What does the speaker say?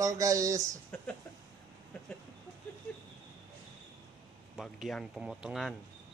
Halo guys. Bagian pemotongan.